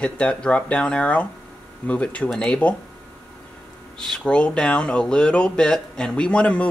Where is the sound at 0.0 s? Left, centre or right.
Centre.